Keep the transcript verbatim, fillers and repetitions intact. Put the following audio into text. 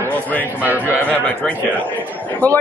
The world's waiting for my review. I haven't had my drink yet. But what